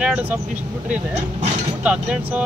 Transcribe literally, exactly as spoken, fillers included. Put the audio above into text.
ಹನ್ನೆರಡು ಸಬ್ ಡಿಸ್ಟ್ರಿಬ್ಯೂಟರ್ ಇದೆ. ಒಟ್ಟು ಹದಿನೆಂಟು ಸಾವಿರ.